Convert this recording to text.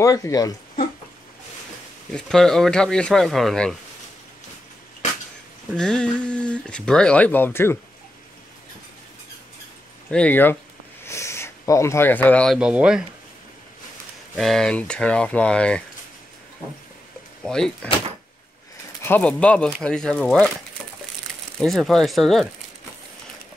Work again. Just put it over top of your smartphone thing. It's a bright light bulb too. There you go. Well, I'm probably gonna throw that light bulb away and turn off my light. Hubba bubba, are these ever wet? These are probably still good.